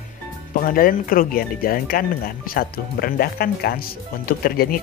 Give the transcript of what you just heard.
Pengendalian kerugian dijalankan dengan 1. Merendahkan kans untuk terjadinya.